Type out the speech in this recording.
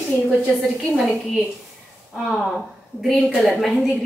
దీనికి వచ్చేసరికి మనకి green colour, mehndi.